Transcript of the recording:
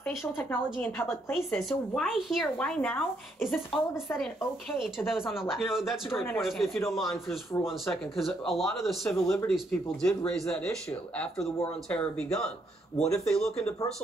Facial technology in public places. So why here, why now is this all of a sudden okay to those on the left? You know, that's a great point, if you don't mind, for 1 second, because a lot of the civil liberties people did raise that issue after the war on terror begun. What if they look into personal